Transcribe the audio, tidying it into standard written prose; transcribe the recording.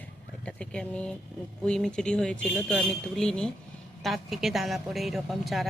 এটা থেকে আমি পুঁই মিচুরি হয়েছিল, তো আমি তুলিনি, তার থেকে দানা পড়ে এইরকম চারা।